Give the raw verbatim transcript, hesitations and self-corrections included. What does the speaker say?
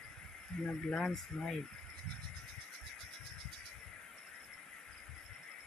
Nag-landslide.